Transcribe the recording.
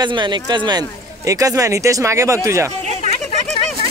एकच मॅन, एकच मॅन, एकच मॅन. हितेश, मागे बघ तुझ्या.